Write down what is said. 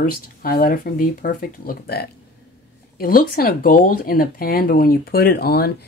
First highlighter from BPerfect. Look at that. It looks kind of gold in the pan, but when you put it on,